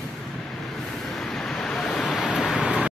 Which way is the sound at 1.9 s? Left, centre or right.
Centre.